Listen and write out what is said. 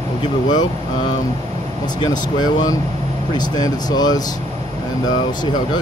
We'll give it a whirl. Once again, a square one, pretty standard size, and we'll see how it goes.